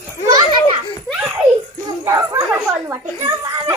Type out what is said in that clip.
Ball ଏଟା। Ball ବାଟେ।